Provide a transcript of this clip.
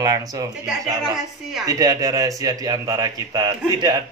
Langsung. Tidak ada rahasia. Tidak ada rahasia di antara kita. Tidak.